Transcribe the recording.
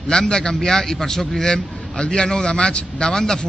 L'hem de canviar i per això cridem el dia 9 de maig davant de